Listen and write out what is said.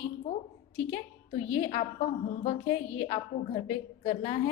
इनको, ठीक है। तो ये आपका होमवर्क है, ये आपको घर पे करना है।